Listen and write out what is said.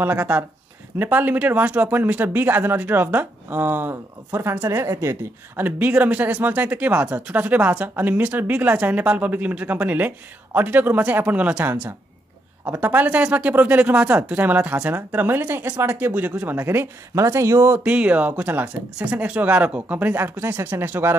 लगातार। Nepal Limited wants to appoint Mister Big as an auditor of the for financial year यति यति। अनि big र mister small चाहिँ त के भएको छ? छुट्टा छुट्टै भएको छ। अनि मिस्टर बिगलाई चाहिँ नेपाल पब्लिक लिमिटेड कम्पनीले अडिटरको रूपमा चाहिँ एपोइन्ट गर्न चाहन्छ। अब तपाईँले चाहिँ यसमा के प्रोभिजन लेख्नु भएको छ, त्यो चाहिँ मलाई थाहा छैन। तर मैले चाहिँ यसबाट के बुझेको छु भन्दाखेरि मलाई चाहिँ यो त्यही क्वेसन लाग्छ, सेक्सन 111को, कम्पनीज एक्टको चाहिँ सेक्सन 111।